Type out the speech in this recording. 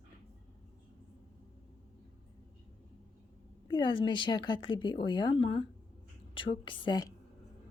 Biraz meşakkatli bir oya ama çok güzel.